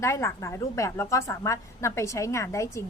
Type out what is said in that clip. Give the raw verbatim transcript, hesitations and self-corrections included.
ได้หลากหลายรูปแบบ แล้วก็สามารถนำไปใช้งานได้จริง